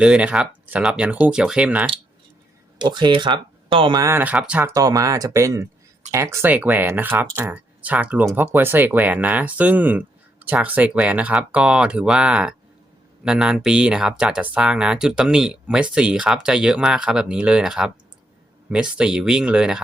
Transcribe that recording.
เลยนะครับสำหรับยันคู่เขียวเข้มนะ โอเคครับ ต่อมานะครับ ฉากต่อมาจะเป็นแอคเสกแหวนนะครับฉากหลวงพ่อกวยเสกแหวนนะ ซึ่งฉากเสกแหวนนะครับ ก็ถือว่า นานๆปีนะครับจะจัดสร้างนะ จุดตำหนิเม็ดสีครับจะเยอะมากครับแบบนี้เลยนะครับ เม็ดสีวิ่งเลยนะครับ